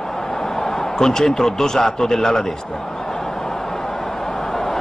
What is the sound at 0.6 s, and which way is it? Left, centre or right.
A man's voice, centre.